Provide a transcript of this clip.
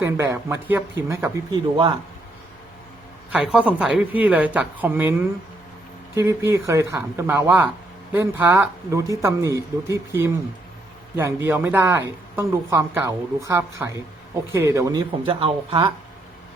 ลียนแบบมาเทียบพิมพ์ให้กับพี่ๆดูว่า ไขข้อสงสัยพี่ๆเลยจากคอมเมนต์ ที่พี่ๆเคยถามกันมาว่า เล่นพระดูที่ตำหนิดูที่พิมพ์ อย่างเดียวไม่ได้ ต้องดูความเก่าดูคราบไข โอเค เดี๋ยววันนี้ผมจะเอาพระ